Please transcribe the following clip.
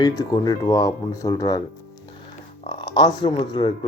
மேய்த்து கொண்டுட்டு வா அப்படின்னு சொல்கிறாரு. ஆசிரமத்தில் இருக்கிற.